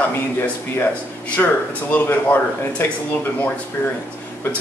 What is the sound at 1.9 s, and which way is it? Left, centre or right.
Speech, left.